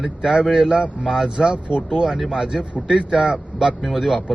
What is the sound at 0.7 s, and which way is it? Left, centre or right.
Speech, right.